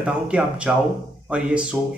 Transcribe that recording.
हूँ कि आप जाओ और ये शो।